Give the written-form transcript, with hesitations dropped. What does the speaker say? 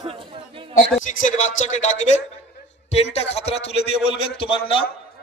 সিক্সের বাচ্চাকে ডাকবেন, পেনটা খাতরা তুলে দিয়ে বলবেন তোমার নাম?